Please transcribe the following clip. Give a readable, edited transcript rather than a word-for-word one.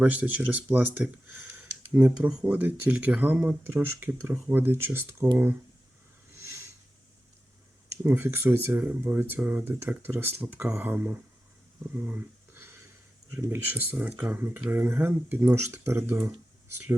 Бачите, через пластик не проходить, тільки гамма трошки проходить частково. Ну, фіксується, бо від цього детектора слабка гамма. Вже більше 40 мікрорентген. Підношу тепер до слюни.